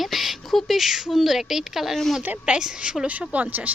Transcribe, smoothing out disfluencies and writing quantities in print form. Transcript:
খুবই সুন্দর একটা ইট কালারের মধ্যে, প্রাইস 1650।